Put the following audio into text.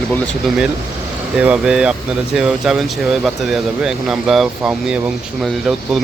বললে শুধু মেল। এভাবে আপনারা যেভাবে চাবেন সেভাবে বাচ্চা দেওয়া যাবে। এখন আমরা ফার্মি এবং সোনালিটা উৎপাদন।